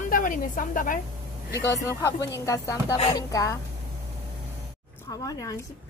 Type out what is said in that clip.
쌈다발이네, 쌈다발. 이것은 화분인가 쌈다발인가? 다발이 안 씹.